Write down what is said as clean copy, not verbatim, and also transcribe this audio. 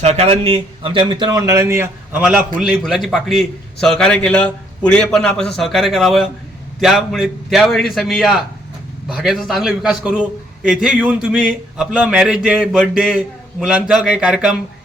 सहकाऱ्यांनी, आमच्या मित्रमंडळांनी आम्हाला फुल नाही फुलाची पाकळी सहकार्य केलं. पुढे पण आपण सहकार्य करावं. त्यामुळे त्यावेळीस आम्ही या भागाचा चांगला विकास करू. येथे येऊन तुम्ही आपलं marriage day, birthday, मुलांचा काही कार्यक्रम.